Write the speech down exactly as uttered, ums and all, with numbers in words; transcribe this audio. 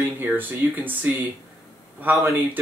Here so you can see how many